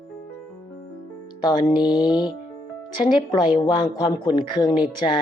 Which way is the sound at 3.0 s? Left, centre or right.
Centre.